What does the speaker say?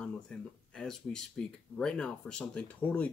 With him as we speak right now for something totally.